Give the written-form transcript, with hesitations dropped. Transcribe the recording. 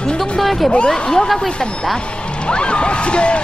운동돌 계보를 이어가고 있답니다. 멋지게.